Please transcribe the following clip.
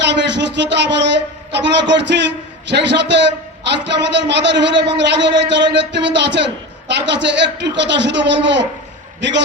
আমি সুস্থতা আবারও কামনা করছি। সেই সাথে আজকে আমাদের মাদারীপুর এবং রাজৈরের যারা নেতৃবৃন্দ আছেন তার কাছে একটি কথা শুধু বলবো, বিগত